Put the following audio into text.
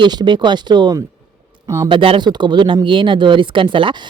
ಎಷ್ಟು ಬೇಕೋ ಅಷ್ಟು ದಾರ ಸುತ್ಕೋಬೋದು, ನಮಗೇನದು ರಿಸ್ಕ್ ಅನ್ಸಲ್ಲ.